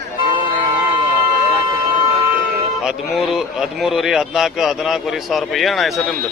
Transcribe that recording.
13, 13.5, 14, 14,500 ರೂಪಾಯಿ. ಏನಣ್ಣ ಹೆಸರು ನಿಮ್ದು?